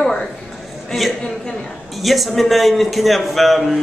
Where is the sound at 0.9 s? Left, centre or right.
Centre.